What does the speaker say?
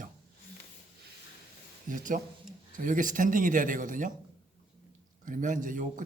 되셨죠? 자, 여기 standing이 돼야 되거든요. 그러면 이제 요 끝.